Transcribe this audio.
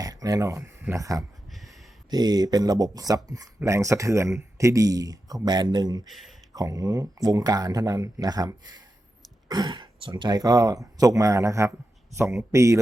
กแน่นอนนะครับ ที่เป็นระบบซับแรงสะเทือนที่ดีของแบรนด์หนึ่ง ของวงการเท่านั้นนะครับ สนใจก็ส่งมานะครับ2 ปีหรือ